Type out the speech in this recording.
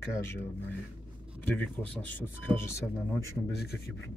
Kaže, onaj, privikao sam, što se kaže, sad na noćnu, bez ikakvih problema.